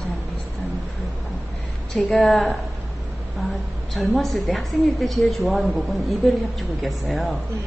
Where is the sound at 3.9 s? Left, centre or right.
Centre.